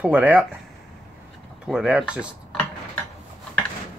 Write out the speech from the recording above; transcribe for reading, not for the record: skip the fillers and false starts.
Pull it out. Pull it out, just.